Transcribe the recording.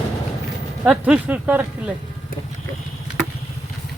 ঠুস ঠুস করে।